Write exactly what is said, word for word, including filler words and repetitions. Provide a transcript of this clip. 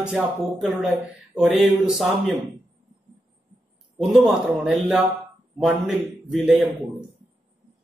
ആ പൂക്കളുടെ ഒരേ ഒരു സാമ്യം ഒന്നു മാത്രമാണ്, എല്ലാം മണ്ണിൽ വിലയം കൊള്ളുന്നു.